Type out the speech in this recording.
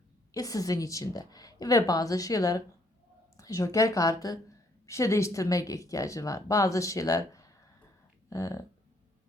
Sizin içinde. Ve bazı şeyler, Joker kartı, bir şey değiştirmek ihtiyacı var. Bazı şeyler.